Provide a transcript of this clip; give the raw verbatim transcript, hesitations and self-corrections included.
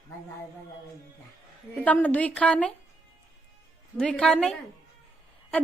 એ તમને દુખા નહીં? દુખા નહીં?